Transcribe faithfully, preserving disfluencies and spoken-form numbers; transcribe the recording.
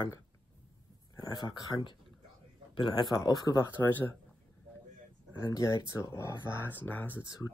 Bin einfach krank. Bin einfach aufgewacht heute. Und dann direkt so, oh was, Nase zu.